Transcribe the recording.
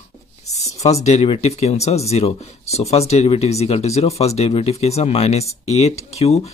First derivative के हुन्छ? 0। So first derivative is equal to 0। First derivative के छ? -8q।